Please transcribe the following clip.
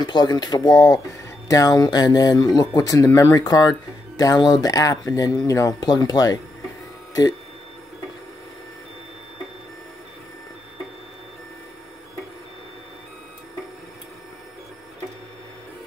Plug into the wall, down, and then look what's in the memory card, download the app, and then, you know, plug and play.